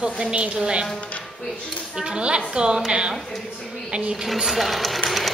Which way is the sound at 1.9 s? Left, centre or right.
Right.